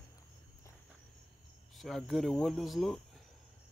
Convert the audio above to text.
See how good the windows look?